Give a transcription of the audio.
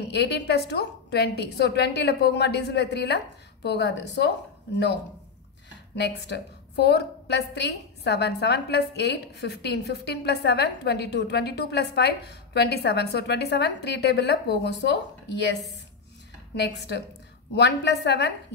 18 plus 2 20. So 20ல போகுமா divisible by 3ல? போகாது. So no. Next 4 plus 3 7, 7 plus 8 15, 15 plus 7 22, 22 plus 5 27. So 27 3 டேபிளில் போகும். So yes. Next 1 plus 7.